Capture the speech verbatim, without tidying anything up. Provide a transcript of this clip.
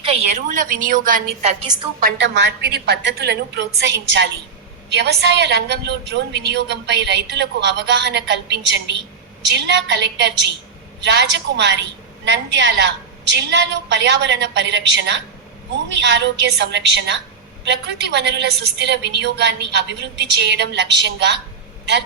ఎరువుల వినియోగాన్ని తగ్గిస్తూ పంట మార్పిడి పద్ధతులను ప్రోత్సహించాలి. వ్యవసాయ రంగంలో డ్రోన్ వినియోగంపై రైతులకు అవగాహన కల్పించండి. జిల్లా కలెక్టర్ జి. రాజకుమారి. నంద్యాల జిల్లాలో పర్యావరణ పరిరక్షణ, భూమి ఆరోగ్య సంరక్షణ, ప్రకృతి వనరుల సుస్థిర వినియోగాన్ని అభివృద్ధి చేయడం లక్ష్యంగా.